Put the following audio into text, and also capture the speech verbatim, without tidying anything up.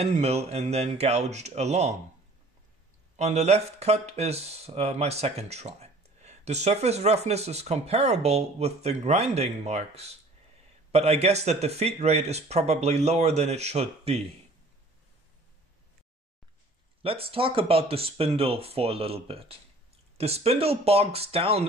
Endmill and then gouged along. On the left cut is uh, my second try. The surface roughness is comparable with the grinding marks, but I guess that the feed rate is probably lower than it should be. Let's talk about the spindle for a little bit. The spindle bogs down.